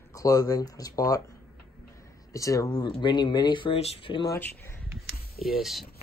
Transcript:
Clothing I just bought. It's a mini, mini fridge, pretty much. Yes.